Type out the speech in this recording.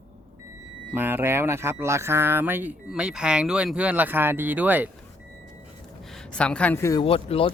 มาแล้วนะครับ ราคาไม่แพงด้วยเพื่อนราคาดีด้วย สำคัญคือรถ